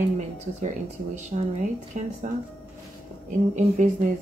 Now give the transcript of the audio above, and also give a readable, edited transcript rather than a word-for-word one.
With your intuition, right, Cancer? In business.